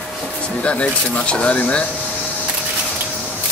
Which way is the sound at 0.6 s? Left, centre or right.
Left.